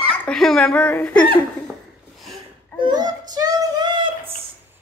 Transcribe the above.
Remember? Look, Juliet!